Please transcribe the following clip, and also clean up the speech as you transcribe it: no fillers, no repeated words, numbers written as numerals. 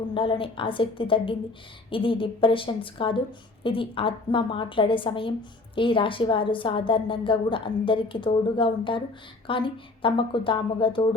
ఉండాలనే ఆసక్తి తగ్గింది. ఇది డిప్రెషన్స్ కాదు, ఇది ఆత్మ మాట్లాడే సమయం. ఈ రాశివారు సాధారణంగా కూడా అందరికీ తోడుగా ఉంటారు. కానీ తమకు తాముగా తోడు.